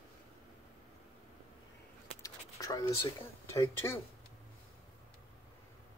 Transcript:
Try this again. Take two.